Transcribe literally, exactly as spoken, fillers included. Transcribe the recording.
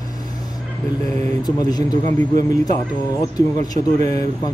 Delle, insomma, dei centrocampi in cui ha militato, ottimo calciatore per quanto